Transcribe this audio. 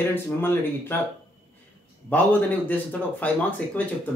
Parents మిమ్మల్ని అడిగి ఇట్లా బాగోదనే ఉద్దేశంతో ఒక 5 మార్క్స్ ఎక్కువే చెప్తుంటారు.